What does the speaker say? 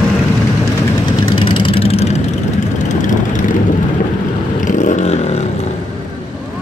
(no speech)